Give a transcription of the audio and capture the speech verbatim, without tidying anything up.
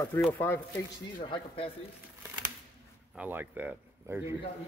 three oh five H Cs are high capacity. I like that. There's your. Yeah, we got, we